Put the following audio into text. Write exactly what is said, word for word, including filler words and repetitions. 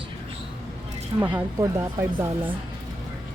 Mahal for the five dollar.